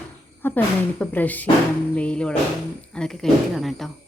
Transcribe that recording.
അപ്പോൾ എന്താ ഇനിയിപ്പോൾ ബ്രഷ് ചെയ്യണം, വെയിൽ കൊള്ളണം, അതൊക്കെ കഴിഞ്ഞിട്ട് കാണാം കേട്ടോ.